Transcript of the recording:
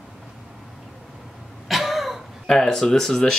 Alright, so this is the